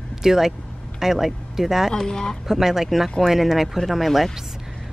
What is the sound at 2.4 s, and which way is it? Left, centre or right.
Speech, centre.